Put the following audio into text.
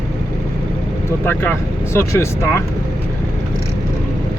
To taka soczysta.